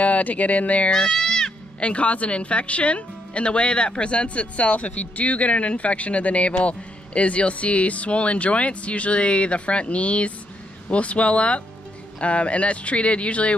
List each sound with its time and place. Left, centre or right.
0.0 s speech: left
0.9 s speech: centre
1.8 s speech: left